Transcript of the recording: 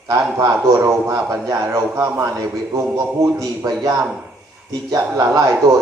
การพาตัวเราพาปัญญาเราเข้ามาในเวทวงของผู้ที่พยายาม ที่จะละลายตัว